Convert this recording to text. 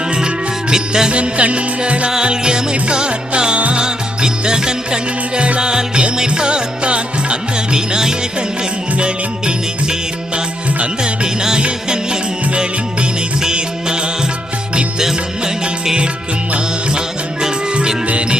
வித்தகன் கண்களால் எமை பார்ப்பான், வித்தகன் கண்களால் எமை பார்ப்பான். அந்த விநாயகன் எங்களின் வினை தீர்ப்பான், அந்த விநாயகன் எங்களின் வினை தீர்ப்பான். நித்தமும் மணி கேட்கும் மாமாங்கம் எந்த.